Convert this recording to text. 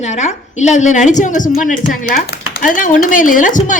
இல்ல அதுல நடிச்சவங்க சும்மா நடிச்சாங்களா? அதெல்லாம் ஒண்ணுமே இல்லை. இதெல்லாம் சும்மா.